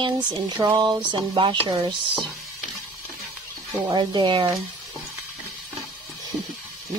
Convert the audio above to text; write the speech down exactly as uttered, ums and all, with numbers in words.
And trolls and bashers who are there.